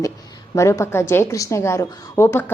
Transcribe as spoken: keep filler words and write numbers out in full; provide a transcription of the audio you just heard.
మరోపక్క జయకృష్ణ గారు ఓ పక్క.